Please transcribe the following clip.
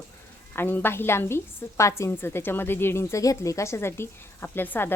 आणि बाही लांबी 5 इंच, त्याच्यामध्ये 1.5 इंच घेतले. कशासाठी? आपल्याला साधा.